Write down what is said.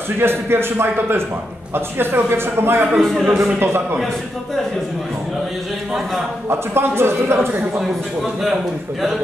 31 maj to też maj. A 31 maja to już możemy to zakończyć. To też jest maj. Ale jeżeli można. A czy pan coś... Poczekaj, pan burmistrz powie. Sekundę. Ja